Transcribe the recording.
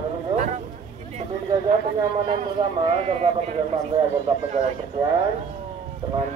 Untuk menjaga kenyamanan bersama serta petugas pantai agar tetap menjaga kebersihan dengan.